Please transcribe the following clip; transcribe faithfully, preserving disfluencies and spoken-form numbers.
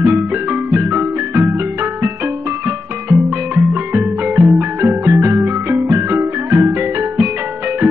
(no speech)